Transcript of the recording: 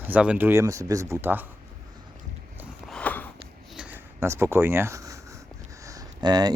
Zawędrujemy sobie z buta. Na spokojnie.